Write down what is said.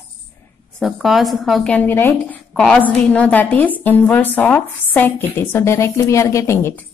So cos, how can we write? Cos we know that is inverse of sec it is. So directly we are getting it.